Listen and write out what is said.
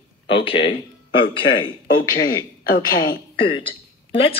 Okay. Okay. Okay. Okay, good. Let's